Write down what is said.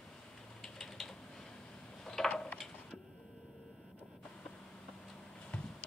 (no speech)